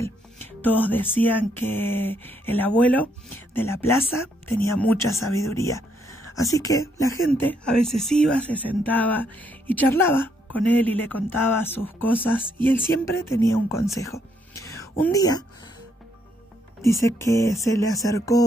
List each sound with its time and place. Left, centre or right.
0.7 s speech: centre
14.7 s a sound: centre
16.8 s speech: centre